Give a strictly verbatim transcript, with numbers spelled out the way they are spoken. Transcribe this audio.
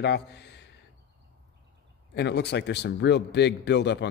Off. And it looks like there's some real big buildup on.